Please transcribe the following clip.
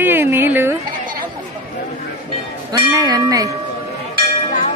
నీళ్ళు ఉన్నాయి ఉన్నాయి.